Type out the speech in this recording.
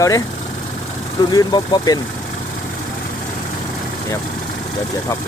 ยวเด้ รุ่นอื่นบ่เป็น นี่ครับ เดี๋ยวเสียท็อป